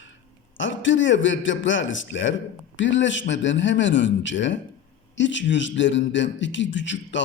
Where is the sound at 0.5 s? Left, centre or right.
Left.